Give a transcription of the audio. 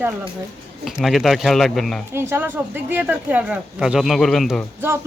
ইনশাআল্লাহ ভাই। নাকি তার খেয়াল রাখবেন না? ইনশাআল্লাহ সব দিক দিয়ে তার খেয়াল রাখবো। তার যত্ন করবেন তো? যত্ন।